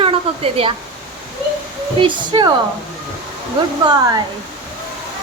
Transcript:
ನೋಡಕ್ ಹೋಗ್ತಿದ್ಯಾ? Fish. Good boy.